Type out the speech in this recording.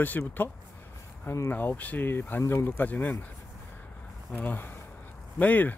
8시부터 한 9시 반 정도까지는 매일.